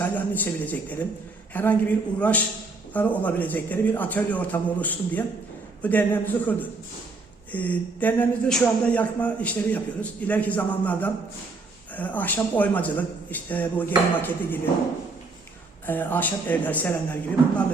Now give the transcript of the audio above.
Çaylarını içebilecekleri, herhangi bir uğraşları olabilecekleri bir atölye ortamı oluşsun diye bu derneğimizi kurduk. Derneğimizde şu anda yakma işleri yapıyoruz. İleriki zamanlarda ahşap oymacılık, işte bu gemi maketi gibi, ahşap evler, serenler gibi bunlarla